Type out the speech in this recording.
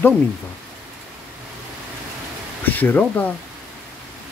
Domiwa. Przyroda.